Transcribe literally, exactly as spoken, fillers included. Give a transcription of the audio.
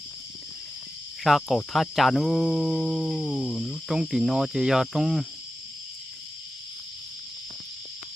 Ra cổ thá chán u trong thì nó chỉ do trong.